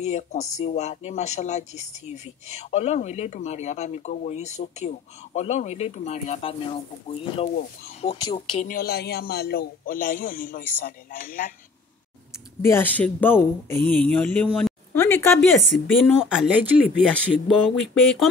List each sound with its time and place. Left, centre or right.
0.0 s speech: left
8.6 s a man's voice: left
12.6 s speech: centre
16.0 s speech: centre